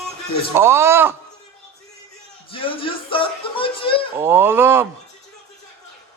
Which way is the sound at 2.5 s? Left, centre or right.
Centre.